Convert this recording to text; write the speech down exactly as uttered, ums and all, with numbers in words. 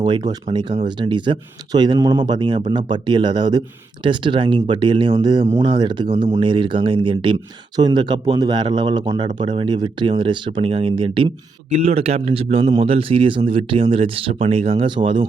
White wash பண்ணியிருக்காங்க west இண்டீஸை. So இதன் மூலமாக பார்த்தீங்க அப்படின்னா பட்டியல், அதாவது டெஸ்ட் ரேங்கிங் பட்டியல்லையும் வந்து மூணாவது இடத்துக்கு வந்து முன்னேறி இருக்காங்க Indian team. So இந்த கப் வந்து வேறு லெவலில் கொண்டாடப்பட வேண்டிய வெற்றியை வந்து ரெஜிஸ்டர் பண்ணியிருக்காங்க இந்தியன் டீம். கில்லோட கேப்டன்ஷிப்பில் வந்து முதல் சீரியஸ் வந்து வெற்றியை வந்து ரெஜிஸ்டர் பண்ணியிருக்காங்க. ஸோ அதுவும்.